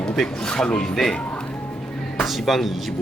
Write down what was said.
509칼로리인데 지방이 25.